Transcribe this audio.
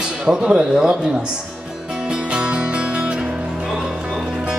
Podobre lela pri nas.